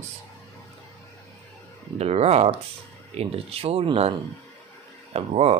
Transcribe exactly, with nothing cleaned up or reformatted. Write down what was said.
The large in the Cullinan Award.